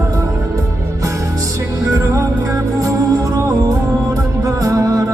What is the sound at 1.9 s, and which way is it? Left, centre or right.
Music, right.